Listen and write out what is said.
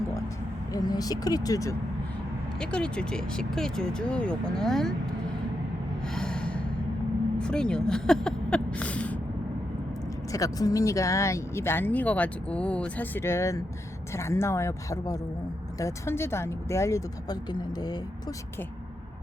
것 같아요. 여기는 시크릿 주주. 시크릿 주주예요. 시크릿 주주. 요거는 후레뉴. 제가 국민이가 입에 안 익어가지고 사실은 잘 안 나와요. 바로바로. 내가 천재도 아니고 내 할 일도 바빠 죽겠는데. 풀식해.